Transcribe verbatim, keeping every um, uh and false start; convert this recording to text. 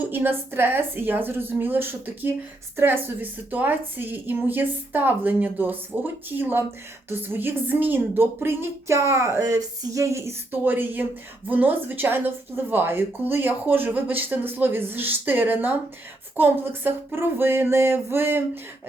І на стрес, і я зрозуміла, що такі стресові ситуації і моє ставлення до свого тіла, до своїх змін, до прийняття всієї історії, воно, звичайно, впливає. Коли я ходжу, вибачте на слові, зштирена, в комплексах провини, в